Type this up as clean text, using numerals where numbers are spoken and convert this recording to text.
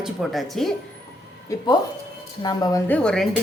போட்டாச்சு. இப்போது நம்ம வந்து ஒரு 2